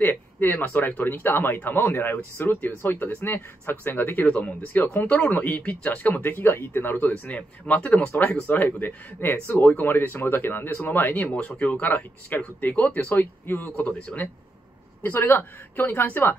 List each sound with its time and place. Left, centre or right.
0.0 s speech: left
11.3 s speech: centre
15.0 s speech: left